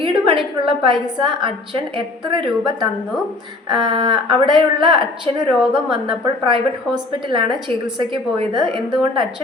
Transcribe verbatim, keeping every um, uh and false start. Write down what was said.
വീട് പണിക്കുള്ള പൈസ അച്ഛൻ എത്ര രൂപ തന്നു? അവിടെയുള്ള അച്ഛന് രോഗം വന്നപ്പോൾ പ്രൈവറ്റ് ഹോസ്പിറ്റലാണ് ചികിത്സയ്ക്ക് പോയത്. എന്തുകൊണ്ട് അച്ഛൻ?